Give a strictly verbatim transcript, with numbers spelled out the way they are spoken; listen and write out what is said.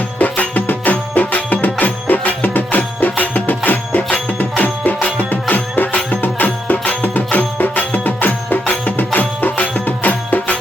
(no speech)